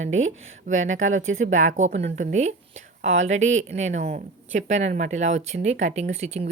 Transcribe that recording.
అండి. వెనకాల వచ్చేసి బ్యాక్ ఓపెన్ ఉంటుంది. ఆల్రెడీ నేను చెప్పాను అనమాట, ఇలా వచ్చింది కటింగ్ స్టిచ్చింగ్.